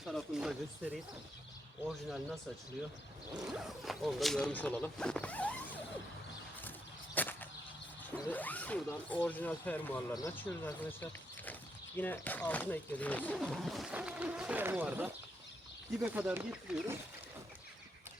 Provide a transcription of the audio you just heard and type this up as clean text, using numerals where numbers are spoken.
Tarafını da göstereyim. Orijinal nasıl açılıyor, onu da görmüş olalım. Şimdi şuradan orijinal fermuarlarını açıyoruz arkadaşlar. Yine altına eklediğimiz fermuarda dibe kadar getiriyoruz.